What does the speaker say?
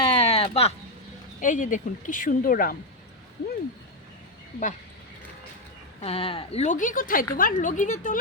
হ্যাঁ, বাহ, এই যে দেখুন কি সুন্দর আম। বাহ। হ্যাঁ, লগি কোথায় তোমার? লগিরে তোলা।